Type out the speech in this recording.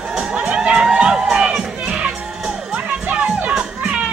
What about your friends, bitch? What about your friends?